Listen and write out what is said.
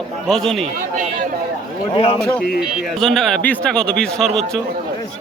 ভজনী। বীজটা কত? বীজ সর্বোচ্চ?